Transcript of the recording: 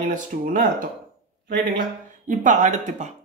-2ன்னு அர்த்தம். ரைட்டுங்களா? இப்போ அடுத்துப்பா.